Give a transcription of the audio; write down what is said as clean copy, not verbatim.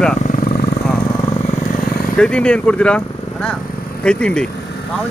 ಹಾಂ, ಕೈ ತಿಂಡಿ ಏನು ಕೊಡ್ತೀರಾ? ಕೈ ತಿಂಡಿ.